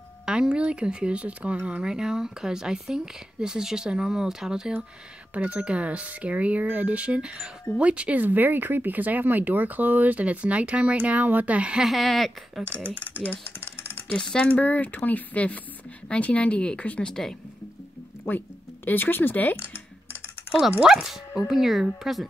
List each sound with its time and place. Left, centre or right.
0.2 s speech: centre
5.3 s speech: right
11.8 s speech: centre
12.9 s typing: left
14.1 s speech: centre
14.5 s speech: left
17.1 s speech: centre
18.3 s speech: left
20.8 s speech: centre